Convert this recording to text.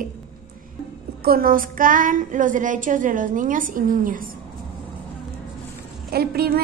Conozcan los derechos de los niños y niñas. El primer